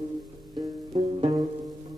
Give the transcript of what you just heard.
(no speech)